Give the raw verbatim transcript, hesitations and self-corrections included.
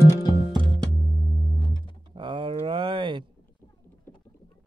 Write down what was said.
All right.